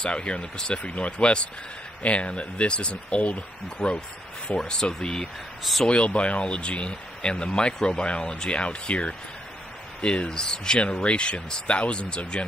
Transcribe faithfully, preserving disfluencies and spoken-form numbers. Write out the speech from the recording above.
Out here in the Pacific Northwest, and this is an old growth forest. So the soil biology and the microbiology out here is generations, thousands of generations.